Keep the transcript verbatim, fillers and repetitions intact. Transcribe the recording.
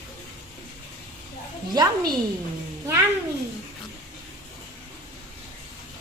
Yummy. Yummy.